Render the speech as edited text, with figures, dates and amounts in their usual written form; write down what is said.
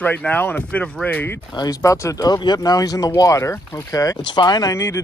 Right now in a fit of rage. He's about to, oh, yep, now he's in the water. Okay, it's fine. I needed